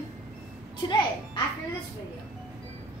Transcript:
Today, after this video.